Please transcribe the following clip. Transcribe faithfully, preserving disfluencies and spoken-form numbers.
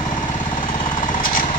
(no speech)